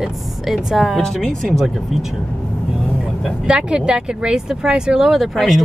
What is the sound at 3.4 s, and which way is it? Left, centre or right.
Speech, centre.